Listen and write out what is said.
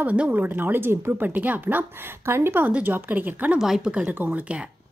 வந்து உங்களோட நாலேஜை இம்ப்ரூவ் பண்ணிட்டீங்க அப்படின்னா கண்டிப்பாக வந்து ஜாப் கிடைக்கிறதுக்கான வாய்ப்புகள் இருக்குது உங்களுக்கு.